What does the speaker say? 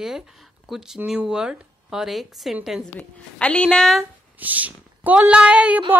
ये कुछ new word और एक सेंटेंस भी। अलीना, कौन लाया ये?